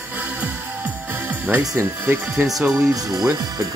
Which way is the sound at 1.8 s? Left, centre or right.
Right.